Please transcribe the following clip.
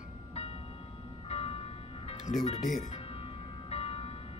They would have did it.